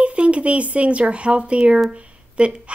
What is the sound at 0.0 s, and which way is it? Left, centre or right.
Speech, right.